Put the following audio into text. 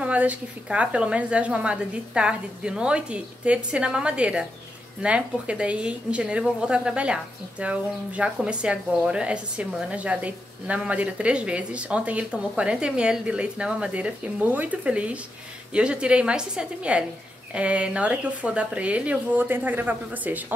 Mamadas que ficar, pelo menos as mamadas de tarde e de noite, ter de ser na mamadeira, né? Porque daí em janeiro eu vou voltar a trabalhar. Então já comecei agora, essa semana, já dei na mamadeira 3 vezes. Ontem ele tomou 40 ml de leite na mamadeira, fiquei muito feliz. E eu já tirei mais 60 ml. Na hora que eu for dar pra ele, eu vou tentar gravar pra vocês.